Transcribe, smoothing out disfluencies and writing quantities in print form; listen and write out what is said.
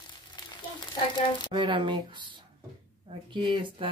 A ver, amigos, aquí está.